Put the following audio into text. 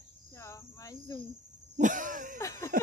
Aqui, ó, mais um.